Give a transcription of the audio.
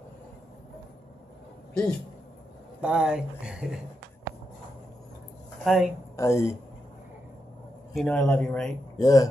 Peace. Bye. Hi. Hi. You know I love you, right? Yeah.